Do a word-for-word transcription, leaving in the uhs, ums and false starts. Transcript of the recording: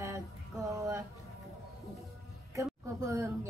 Cô cô Phương.